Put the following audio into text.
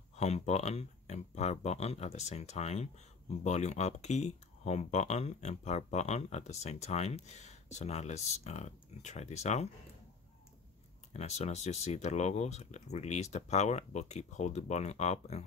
Home button and power button at the same time, volume up key, home button and power button at the same time. So now let's try this out. And as soon as you see the logos, release the power, but keep hold the volume up and